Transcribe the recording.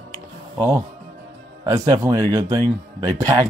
Well, that's definitely a good thing. They packed